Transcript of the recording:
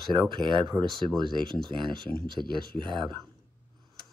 I said, okay, I've heard of civilizations vanishing. He said, yes, you have.